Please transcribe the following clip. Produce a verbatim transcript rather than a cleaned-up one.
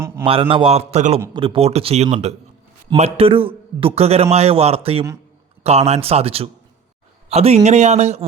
മരണവാർത്തകളും report ചെയ്യുന്നുണ്ട്. മറ്റൊരു ദുഃഖകരമായ വാർത്തയും കാണാൻ സാധിച്ചു. അത് ഇങ്ങനെയാണ്.